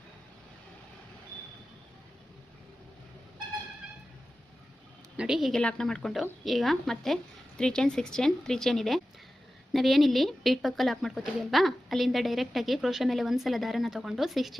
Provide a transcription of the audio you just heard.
ನೋಡಿ, ಹೀಗೆ ಲಾಕ್ನ ಮಾಡಿಕೊಂಡು ಈಗ ಮತ್ತೆ 3 chain, 6 chain, 3 chain ಇದೆ. ನಾವೇನಿಲ್ಲಿ ಬೀಟ್ ಪಕ್ಕ ಲಾಕ್ ಮಾಡ್ಕೋತೀವಿ ಅಲ್ವಾ, ಅಲ್ಲಿಂದ ಡೈರೆಕ್ಟಾಗಿ ಕ್ರೋಶ ಮೇಲೆ ಒಂದು ಸಲ ದಾರನ ತೊಗೊಂಡು 6.